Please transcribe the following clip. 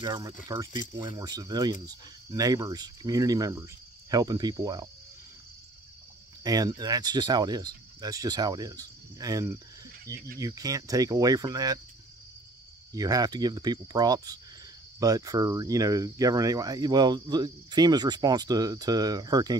Government, the first people in were civilians, neighbors, community members, helping people out. And that's just how it is. That's just how it is. And you can't take away from that. You have to give the people props. But for, you know, government, well, FEMA's response to Hurricane